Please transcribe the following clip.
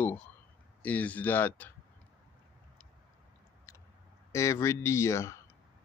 Is that every day.